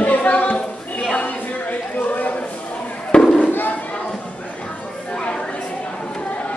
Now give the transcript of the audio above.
Yeah.